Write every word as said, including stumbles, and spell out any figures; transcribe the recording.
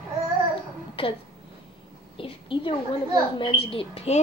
Because if either one of those men get pinned,